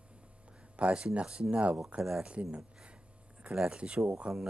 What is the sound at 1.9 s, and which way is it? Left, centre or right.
Speech, centre.